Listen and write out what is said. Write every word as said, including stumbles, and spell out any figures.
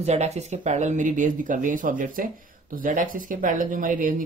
Z axis के parallel मेरी raise निकल रही है इस ऑब्जेक्ट से, तो जेड एक्सिस के पैरेलल जो हमारी रेज।